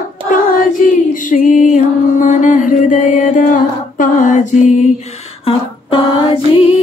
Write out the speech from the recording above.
ಅಪ್ಪಾಜಿ, ಶ್ರೀ ಅಮ್ಮನ ಹೃದಯದ ಅಪ್ಪಾಜಿ, ಅಪ್ಪಾಜಿ.